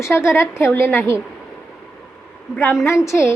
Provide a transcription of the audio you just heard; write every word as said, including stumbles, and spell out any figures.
कोषागारात ठेवले नाही. ब्राह्मणांचे.